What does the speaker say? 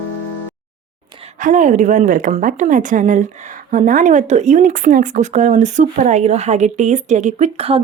Hello everyone, welcome back to my channel. ನಾನಿವತ್ತು evening ಸ್ನ್ಯಾಕ್ಸ್ಗೋಸ್ಕರ ಒಂದು super ಆಗಿರೋ ಹಾಗೆ ಟೇಸ್ಟಿಯಾಗಿ ಕ್ವಿಕ್ ಆಗಿ.